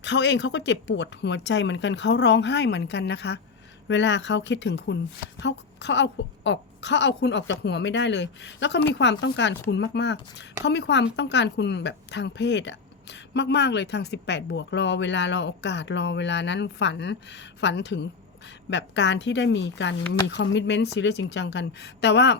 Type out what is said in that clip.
เขาเองเขาก็เจ็บปวดหัวใจเหมือนกันเขาร้องไห้เหมือนกันนะคะ เวลาเขาคิดถึงคุณเขาเอาคุณออกจากหัวไม่ได้เลย แล้วเขามีความต้องการคุณมากๆ เขามีความต้องการคุณแบบทางเพศอะ มาก ๆ เลยทาง 18 บวก รอเวลารอโอกาสรอเวลานั้นฝัน ฝันถึง แบบการที่ได้มีการมีcommitment ซีเรียสจริงจังกัน แต่ว่า